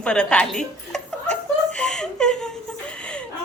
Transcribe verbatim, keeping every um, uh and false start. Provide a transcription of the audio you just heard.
परत आली.